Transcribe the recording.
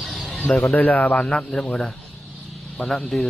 Đây, còn đây là bàn nặn đây mọi người này. Bàn nặn thì.